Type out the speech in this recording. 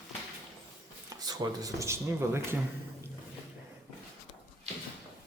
Сходи зручні, великі.